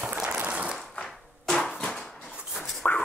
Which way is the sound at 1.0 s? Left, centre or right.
Centre.